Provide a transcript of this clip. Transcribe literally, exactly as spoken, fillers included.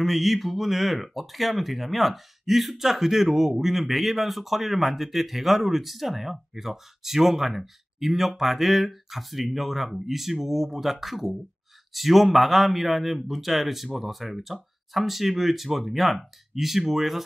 그러면 이 부분을 어떻게 하면 되냐면 이 숫자 그대로 우리는 매개 변수 query를 만들 때 대괄호를 치잖아요. 그래서 지원 가능, 입력받을 값을 입력을 하고 이십오보다 크고 지원 마감이라는 문자열을 집어넣어서요. 그렇죠? 삼십을 집어넣으면 이십오에서